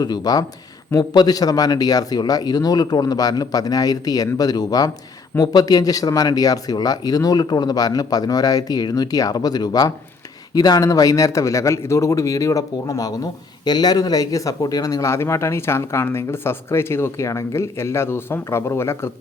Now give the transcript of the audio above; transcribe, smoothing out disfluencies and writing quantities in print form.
രൂപ. 30% DRC ഉള്ള 200 litre കൊള്ളുന്ന ബാരലിന് 10,080 രൂപ. 35% DRC ഉള്ള 200 ലിറ്റർ കൊള്ളുന്ന ബാരലിന് 11,760 രൂപ. ഇതാണിന്ന് വൈകുന്നേരത്തെ വിലകൾ. ഇതോടുകൂടി വീഡിയോ ഇവിടെ പൂർണ്ണമാകുന്നു. എല്ലാവരും ഒന്ന് ലൈക്ക് സപ്പോർട്ട് ചെയ്യണം. നിങ്ങൾ ആദ്യമായിട്ടാണ് ഈ ചാനൽ കാണുന്നതെങ്കിൽ സബ്സ്ക്രൈബ് ചെയ്ത് വെക്കുകയാണെങ്കിൽ എല്ലാ ദിവസവും റബ്ബർ വില.